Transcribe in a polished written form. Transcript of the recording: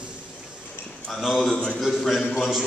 I know that my good friend Consuelo.